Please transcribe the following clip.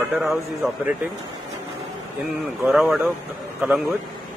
Slaughter house is operating in Gorawado, Calangute.